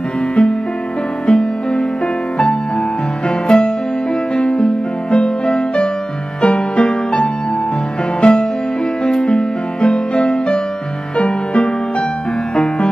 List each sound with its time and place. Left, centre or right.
0.4 s music: left
3.3 s music: left